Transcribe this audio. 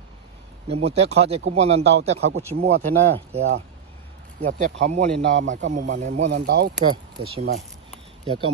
Nws mus tej qhov ces kuj muaj ntau ntau, tej qhov kuj tsis muaj thiab na. Ces yog tej qhov muaj li no mas koj mus mas nws muaj ntau ntau kawg, tiam sis mas yog koj